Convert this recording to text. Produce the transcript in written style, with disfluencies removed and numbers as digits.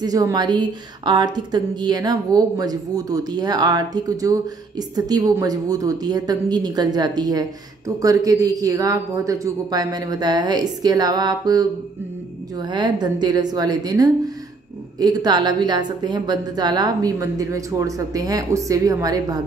जो हमारी आर्थिक तंगी है ना वो मजबूत होती है, आर्थिक जो स्थिति वो मजबूत होती है, तंगी निकल जाती है। तो करके देखिएगा, बहुत अचूक उपाय मैंने बताया है। इसके अलावा आप जो है धनतेरस वाले दिन एक ताला भी ला सकते हैं, बंद ताला भी मंदिर में छोड़ सकते हैं, उससे भी हमारे भाग्य।